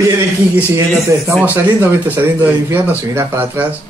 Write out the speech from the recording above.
Viene Kiki siguiéndote. Estamos saliendo, viste, saliendo del infierno, si mirás para atrás.